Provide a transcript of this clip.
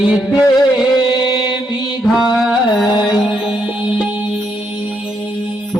ते मी घाई.